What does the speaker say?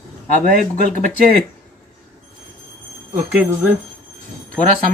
अबे गूगल के बच्चे। ओके गूगल, थोड़ा सा।